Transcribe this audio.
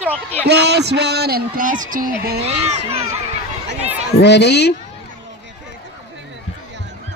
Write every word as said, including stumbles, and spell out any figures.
Class one and class two boys. Ready?